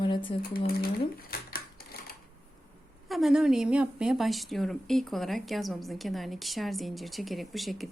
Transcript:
Numara tığ kullanıyorum. Hemen örneğimi yapmaya başlıyorum. İlk olarak yazmamızın kenarına ikişer zincir çekerek bu şekilde.